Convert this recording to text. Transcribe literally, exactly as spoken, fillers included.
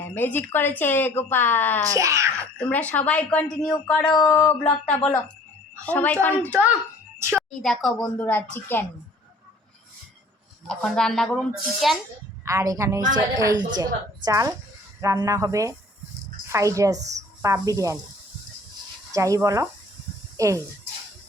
Magic করেছে গোপাল। তোমরা সবাই কন্টিনিউ করো ব্লগটা, বলো সবাই। এই দেখো বন্ধুরা, চিকেন এখন রান্না করুম চিকেন। আর এখানে হচ্ছে এই যে চাল, রান্না হবে ফ্রাইড রাইস বা বিরিয়ানি, যাই বলো। এই।